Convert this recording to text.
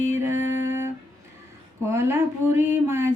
कोल्हापुरी माझी.